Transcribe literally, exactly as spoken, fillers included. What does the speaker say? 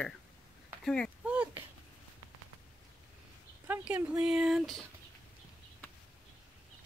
Come here. Look. Pumpkin plant.